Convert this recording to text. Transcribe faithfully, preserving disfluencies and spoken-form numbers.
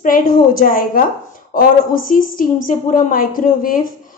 Spread हो जाएगा और उसी स्टीम से पूरा माइक्रोवेव।